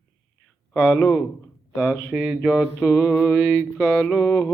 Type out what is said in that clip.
কালো তা সে যতই কালো।